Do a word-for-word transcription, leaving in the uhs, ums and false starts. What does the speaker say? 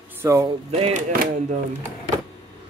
So they and um.